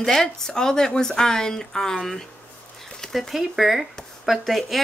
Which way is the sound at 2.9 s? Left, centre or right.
Centre.